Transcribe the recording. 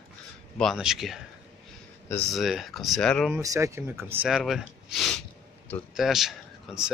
Баночки з консервами всякими, консерви. Тут теж консерви.